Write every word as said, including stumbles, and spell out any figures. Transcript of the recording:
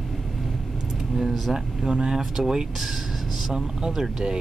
Is that gonna have to wait some other day?